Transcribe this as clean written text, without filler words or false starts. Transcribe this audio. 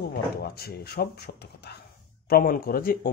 উপপাদ্য আছে, সব সত্য কথা। প্রমাণ করো যে।